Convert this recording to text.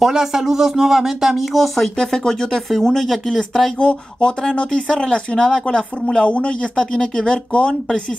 Hola, saludos nuevamente amigos, soy Tefe Coyote F1 y aquí les traigo otra noticia relacionada con la Fórmula 1 y esta tiene que ver con precisamente